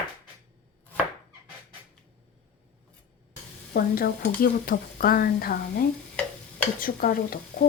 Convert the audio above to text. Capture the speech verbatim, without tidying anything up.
먼저 고기부터 볶아낸 다음에 고춧가루 넣고.